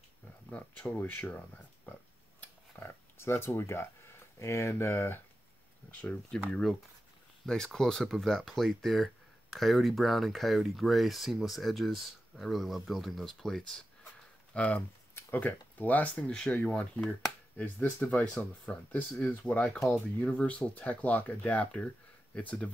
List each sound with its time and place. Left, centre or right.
0.5 s speech: left
2.8 s speech: left
5.9 s speech: left
6.5 s speech: centre
14.5 s speech: left
16.3 s speech: centre
17.6 s speech: left